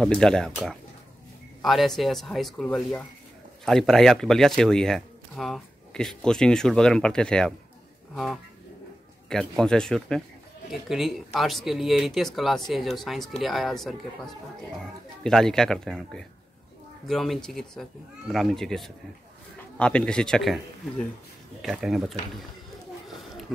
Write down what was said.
विद्यालय आपका? RSS high school Ballia. सारी पढ़ाई आपकी बलिया से हुई है? हाँ। किस कोचिंग इंस्टीट्यूट वगैरह में पढ़ते थे आप? हाँ। क्या कौन से इंस्टीट्यूट में? एक आर्ट्स के लिए रितेश क्लास से, जो साइंस के लिए आयाज सर के पास पढ़ते हैं। पिताजी क्या करते हैं आपके? ग्रामीण चिकित्सक हैं। ग्रामीण चिकित्सक हैं। आप इनके शिक्षक हैं? जी। क्या कहेंगे बच्चों के लिए?